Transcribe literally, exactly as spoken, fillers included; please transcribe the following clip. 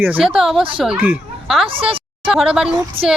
সে তো অবশ্যই কি? আসছে, ঘরে বাড়ি উঠছে।